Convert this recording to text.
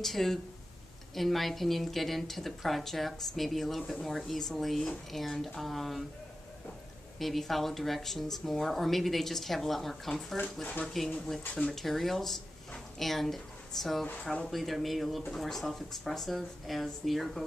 To, in my opinion, get into the projects maybe a little bit more easily and maybe follow directions more, or maybe they just have a lot more comfort with working with the materials. And so probably they're maybe a little bit more self-expressive as the year goes.